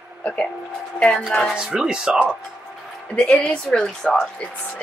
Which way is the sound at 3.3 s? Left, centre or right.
Left.